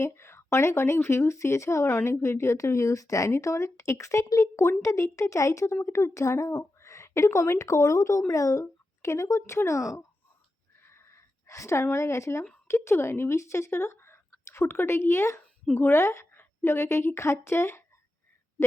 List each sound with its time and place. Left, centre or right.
0.0 s speech: left
6.8 s speech: left
10.8 s a sound: left
12.6 s a woman's voice: left